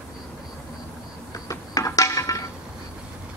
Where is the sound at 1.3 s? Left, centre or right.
Left.